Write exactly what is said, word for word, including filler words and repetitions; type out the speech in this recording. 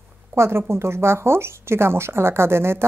Cuatro puntos bajos, llegamos a la cadeneta.